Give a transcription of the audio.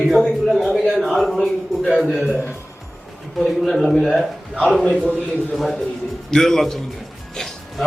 இப்போதைக்குள்ள நிலைமையில 4 முனை கூட்ட அந்த இப்போதைக்குள்ள நிலைமையில 4 முனை போட்டிகள் இருக்கிற மாதிரி தெரியுது. இதெல்லாம் சொல்லுங்க.